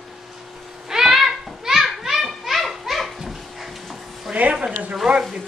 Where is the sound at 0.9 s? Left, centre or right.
Centre.